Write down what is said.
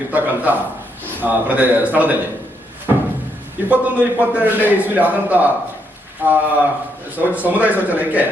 ಇರ್ತಕ್ಕಂಥ ಸ್ಥಳದಲ್ಲಿ 21-22ನೇ ಇಸ್ವಿಲಿ ಆದಂಥ ಸಮುದಾಯ ಶೌಚಾಲಯಕ್ಕೆ.